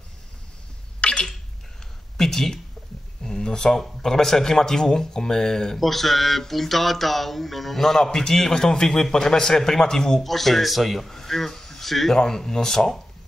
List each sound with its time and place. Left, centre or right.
1.0 s a sound: left
2.1 s speech: centre
3.3 s a sound: centre
4.0 s a man's voice: centre
5.8 s a man's voice: centre
10.2 s speech: centre
12.1 s a man's voice: centre